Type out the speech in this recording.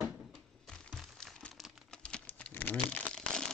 All right.